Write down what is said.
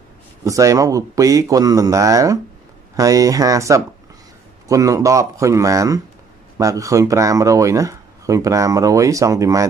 សរសេរមកគឺ2គុណដដែលហើយ50គុណនឹង10ឃើញប៉ុន្មានបាទគឺឃើញ500ណាឃើញ500សង់ទីម៉ែត្រ។